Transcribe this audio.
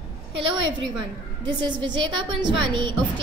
Hello everyone, this is Vijeta Panjwani of